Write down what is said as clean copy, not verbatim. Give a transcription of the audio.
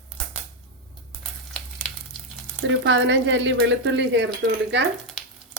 ഒരു 15 അല്ലി വെളുത്തുള്ളി ചേർത്ത് കൊടുക്കാം.